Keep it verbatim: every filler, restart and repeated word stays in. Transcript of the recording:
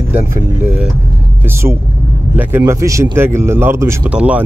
جدا في في السوق، لكن ما فيش إنتاج، الأرض مش مطلعه.